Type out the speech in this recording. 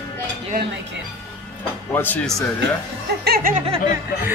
You're gonna like it. What she said, yeah?